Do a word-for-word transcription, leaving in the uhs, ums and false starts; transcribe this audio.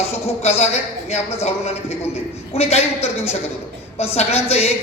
सासू खूप कजाग आहे, मी आपलं झाडून आणि फेकून देईल. कुणी काही उत्तर देऊ शकत होतं, पण सगळ्यांचं एक.